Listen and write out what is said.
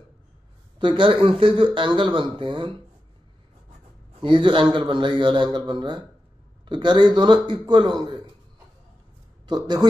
तो क्या इनसे जो एंगल बनते हैं, ये जो एंगल बन रहा है, ये वाला एंगल बन रहा है, तो कह रहे ये दोनों इक्वल होंगे। तो देखो।